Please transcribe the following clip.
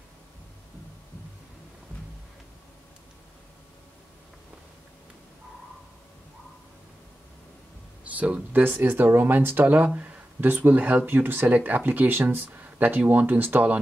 So this is the Aroma installer. This will help you to select applications that you want to install on